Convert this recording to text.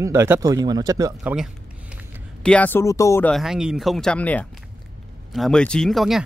Đời thấp thôi nhưng mà nó chất lượng các bác nhé. Kia Soluto đời 2019 các bác nhé.